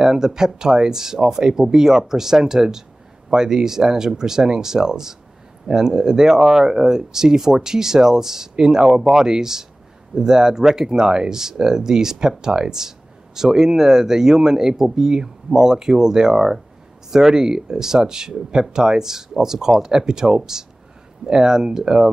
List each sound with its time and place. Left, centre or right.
0.0 s speech: centre